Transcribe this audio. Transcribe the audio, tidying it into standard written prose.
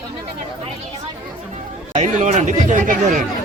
Line నిలబడండి, కొంచెం ఇంకా జరగండి.